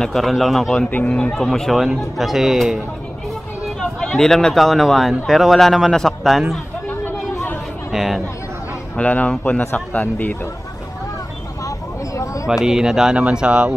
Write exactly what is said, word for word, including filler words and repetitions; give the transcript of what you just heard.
Nagkaroon lang ng konting komosyon kasi hindi lang nagkaunawaan, pero wala naman nasaktan. Ayan. Wala naman po nasaktan dito. Bali, nadaan naman sa